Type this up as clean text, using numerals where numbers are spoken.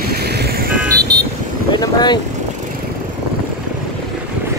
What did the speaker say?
B52.